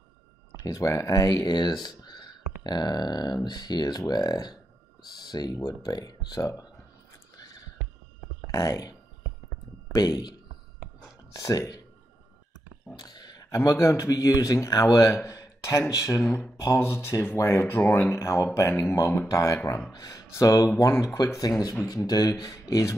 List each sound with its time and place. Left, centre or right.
0.7 s speech: left
2.0 s a sound: left
3.4 s speech: left
7.3 s a sound: left
8.5 s speech: left
9.9 s speech: left
11.3 s speech: left
12.9 s a sound: left
13.4 s speech: left